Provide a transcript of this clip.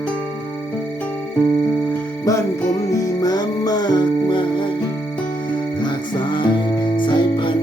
บ้านผมมีม้ามากมาย หลากสายสายพันธุ์